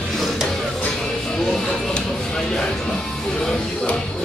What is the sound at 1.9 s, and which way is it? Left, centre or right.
Music, centre.